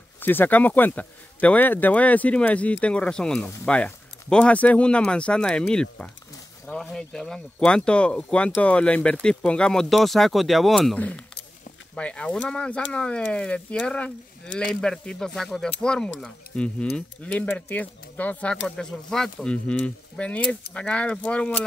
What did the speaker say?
Si sacamos cuenta, te voy a decir y me decís si tengo razón o no. Vaya, vos haces una manzana de milpa. ¿Cuánto le invertís? Pongamos 2 sacos de abono. Vaya, a una manzana de tierra le invertí 2 sacos de fórmula. Le invertí 2 sacos de sulfato. Venís, sacás el fórmula.